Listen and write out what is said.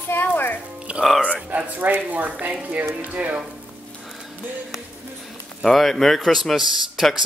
Hour. All right. That's right, Mort. Thank you. You do. All right. Merry Christmas, Texas.